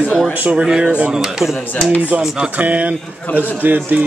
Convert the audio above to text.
Orcs over here and put wounds on C'tan, as did the